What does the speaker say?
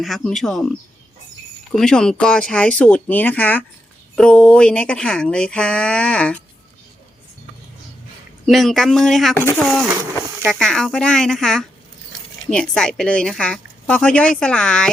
นะคะคุณผู้ชม คุณผู้ชมก็ใช้สูตรนี้นะคะ โรยในกระถางเลยค่ะ1 กำมือเลยค่ะคุณผู้ชมกะกะเอาก็ได้นะคะ เนี่ยใส่ไปเลยนะคะ พอเขาย่อยสลาย